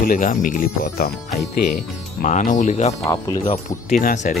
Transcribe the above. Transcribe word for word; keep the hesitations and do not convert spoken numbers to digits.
మిగిలిపోతాం. అయితే మానవులుగా పాపులుగా పుట్టినా సరే.